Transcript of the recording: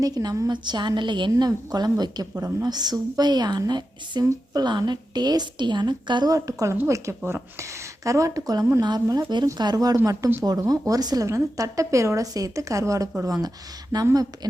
இன்றைக்கி நம்ம சேனலில் என்ன குழம்பு வைக்க போகிறோம்னா, சுவையான சிம்பிளான டேஸ்டியான கருவாட்டு குழம்பு வைக்க போகிறோம். கருவாட்டு குழம்பு நார்மலாக வெறும் கருவாடு மட்டும் போடுவோம். ஒரு சிலர் வந்து தட்டைப்பேரோடு சேர்த்து கருவாடு போடுவாங்க. நம்ம